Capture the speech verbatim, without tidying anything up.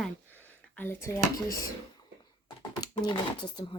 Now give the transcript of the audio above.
Ale to jakiś. Nie wiem, o co z tym chodzi.